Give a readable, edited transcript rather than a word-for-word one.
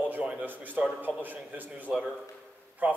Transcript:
Joined us, we started publishing his newsletter,